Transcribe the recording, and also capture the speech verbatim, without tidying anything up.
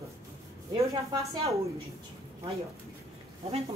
Eu já faço é a olho, gente. Aí, ó. Tá vendo como